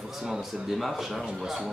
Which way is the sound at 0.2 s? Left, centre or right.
Centre.